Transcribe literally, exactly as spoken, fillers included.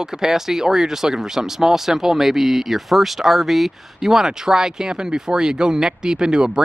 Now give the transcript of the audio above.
Capacity, or you're just looking for something small, simple, maybe your first R V, you wanna try camping before you go neck deep into a brand